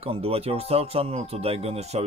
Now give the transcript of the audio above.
On Do It Yourself channel. Today I'm gonna show